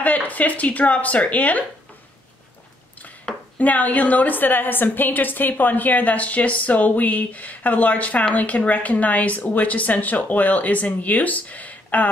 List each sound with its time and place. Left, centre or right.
0.0 s a woman's voice: left
3.5 s a woman's voice: left